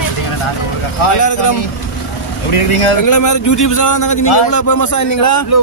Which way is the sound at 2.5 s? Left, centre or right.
Left.